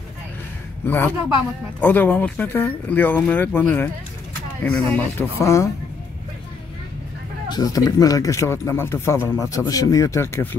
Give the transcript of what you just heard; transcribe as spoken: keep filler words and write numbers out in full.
עוד ארבע מאות מטר. עוד ארבע מאות מטר? ליאור אומרת, בוא נראה. הנה נמל תעופה. שזה תמיד מרגש לראות נמל תעופה, אבל מהצד השני יותר כיף.